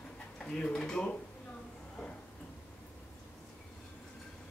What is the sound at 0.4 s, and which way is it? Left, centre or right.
Speech, centre.